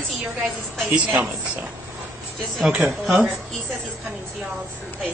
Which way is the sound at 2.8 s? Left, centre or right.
Centre.